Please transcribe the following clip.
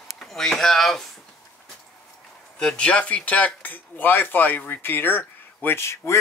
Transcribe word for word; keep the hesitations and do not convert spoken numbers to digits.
We have the JefiTech Wi-Fi repeater, which we're